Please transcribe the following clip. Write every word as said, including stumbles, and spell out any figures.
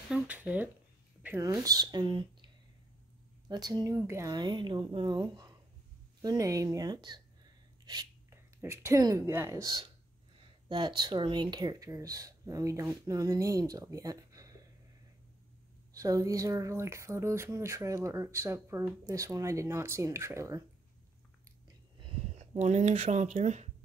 Outfit, appearance, and that's a new guy. I don't know the name yet. There's two new guys. That's our main characters that we don't know the names of yet. So these are like photos from the trailer, except for this one I did not see in the trailer. One in the chapter.